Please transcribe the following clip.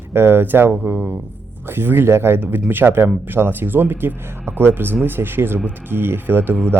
Ця хвиля, яка від меча, прям пішла на всіх зомбіків, а коли я приземлився, ще й зробив такий фіолетовий удар.